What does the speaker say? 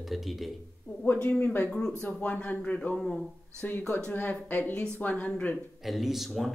30 days. What do you mean by groups of 100 or more? So you got to have at least 100? At least.